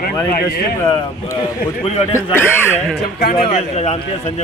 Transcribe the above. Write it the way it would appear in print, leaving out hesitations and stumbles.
हमारी industry Bhojpuri audience जानती है, चमकाने वाले जानती है संजय।